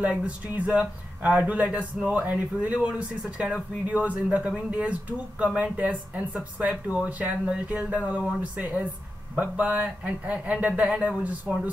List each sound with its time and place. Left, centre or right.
0.0 s speech: centre